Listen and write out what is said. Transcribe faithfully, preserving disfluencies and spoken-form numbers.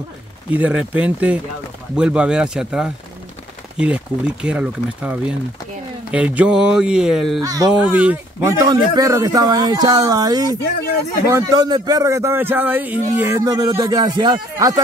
Y de repente vuelvo a ver hacia atrás y descubrí qué era lo que me estaba viendo. El Yogi, el Bobby, montón de perros que estaban echados ahí, montón de perros que estaban echados ahí y viéndome los desgraciados. Hasta